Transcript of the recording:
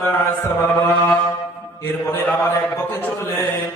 সাবাবা। এরপরে আবার এক পথে চললেন।